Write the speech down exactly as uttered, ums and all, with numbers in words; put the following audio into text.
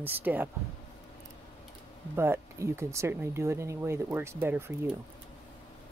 Step, but you can certainly do it any way that works better for you.